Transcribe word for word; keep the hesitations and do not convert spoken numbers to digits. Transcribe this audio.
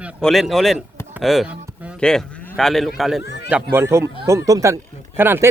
โอเล่นโอเล่น เออโอเค การเล่นลูกการเล่น จับบอลทุ่มทุ่มทุ่มทันขนาดเส้น.